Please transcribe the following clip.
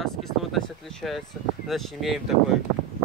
Кислотность отличается. Значит, имеем такой.